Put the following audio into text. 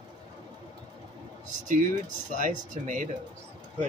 Stewed sliced tomatoes. Put